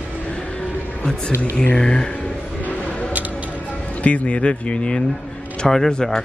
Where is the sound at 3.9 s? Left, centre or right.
Left.